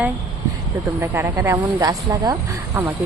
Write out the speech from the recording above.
তো তোমরা কারা কারা এমন গাছ লাগাও আমাকে।